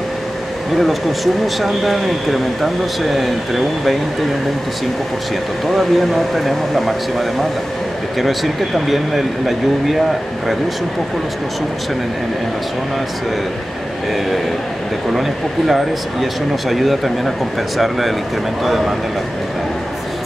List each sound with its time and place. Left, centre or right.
0.7 s speech: centre
5.7 s speech: centre
15.1 s speech: centre